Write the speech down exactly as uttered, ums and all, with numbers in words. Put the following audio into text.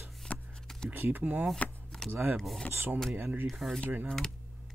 You keep them all? Because I have so many energy cards right now.